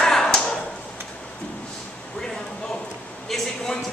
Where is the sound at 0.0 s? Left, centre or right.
Centre.